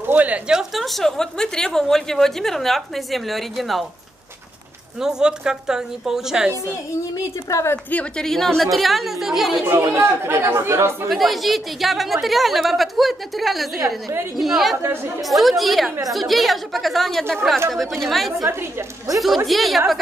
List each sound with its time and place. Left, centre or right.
0.0 s a woman's voice: right
0.5 s a woman's voice: centre
5.0 s a woman's voice: centre
7.5 s a woman's voice: left
8.2 s a woman's voice: centre
9.7 s speech: right
11.1 s a woman's voice: centre